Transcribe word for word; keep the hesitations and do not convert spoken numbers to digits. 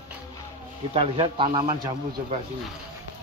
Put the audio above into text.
Kita lihat tanaman jambu coba sini.